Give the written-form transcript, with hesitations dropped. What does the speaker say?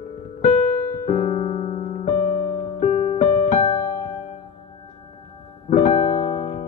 (no speech)